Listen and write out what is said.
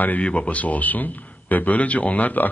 Manevi babası olsun ve böylece onlar da.